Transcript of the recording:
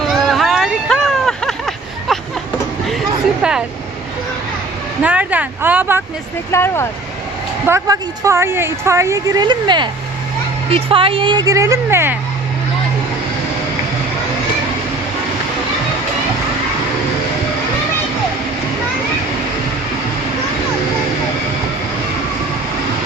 Harika. Süper. Nereden? Aa bak meslekler var. Bak bak itfaiye. İtfaiyeye girelim mi? İtfaiyeye girelim mi?